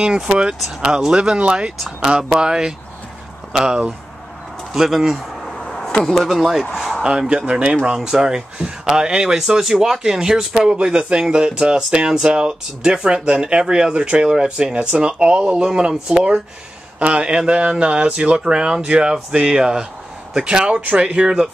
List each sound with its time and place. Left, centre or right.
0.0 s speech: centre
0.6 s speech: centre
0.8 s speech: centre
4.7 s a sound: centre
6.0 s speech: centre
7.0 s speech: centre